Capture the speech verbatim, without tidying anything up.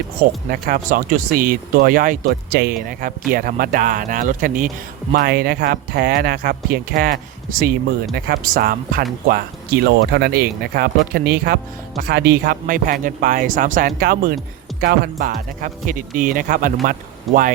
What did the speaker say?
หก นะครับ สองจุดสี่ ตัวย่อยตัว J นะครับ เกียร์ธรรมดานะ รถคันนี้ไม่นะครับ แท้นะครับ เพียงแค่ สี่หมื่นนะครับ สามพัน กว่ากิโลเท่านั้นเองนะครับ รถคันนี้ครับ ราคาดีครับ ไม่แพงเกินไป สามแสนเก้าหมื่นเก้าพัน บาทนะครับ เครดิตดีนะครับ อนุมัติไว